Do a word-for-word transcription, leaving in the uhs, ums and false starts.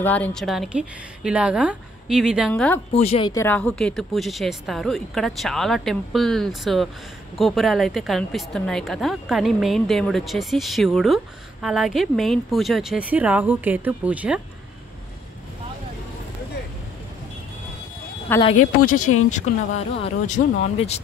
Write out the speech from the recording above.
నివారించడానికి ఇలాగా ఈ విధంగా పూజ అయితే రాహుకేతు పూజ చేస్తారు. ఇక్కడ చాలా టెంపుల్స్ గోపురాలు అయితే కనిపిస్తున్నాయి కదా, కానీ మెయిన్ దేవుడు వచ్చేసి శివుడు. అలాగే మెయిన్ పూజ వచ్చేసి రాహుకేతు పూజ. అలాగే పూజ చేయించుకున్న వారు ఆ రోజు నాన్ వెజ్.